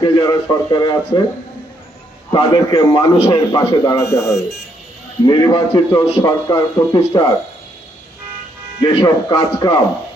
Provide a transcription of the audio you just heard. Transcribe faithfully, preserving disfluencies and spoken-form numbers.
যারা সরকারে আছে তাদেরকে মানুষের পাশে দাঁড়াতে হবে। নির্বাচিত সরকার প্রতিষ্ঠার যেসব কাজকাম।